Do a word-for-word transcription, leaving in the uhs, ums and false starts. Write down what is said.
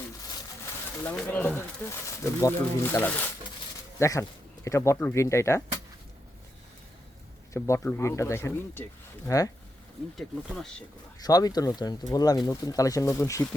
Bottle green colour দেখান, এটা bottle গ্রিনটা, এটা বটল গ্রিনটা দেখেন। ইনটেক। হ্যাঁ, ইনটেক নতুন আসছে এগুলো। সবই তো নতুন, তো বললামই নতুন কালেকশন, নতুন শিপ।